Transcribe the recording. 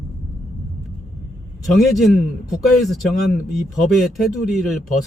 정해진 국가에서 정한 이 법의 테두리를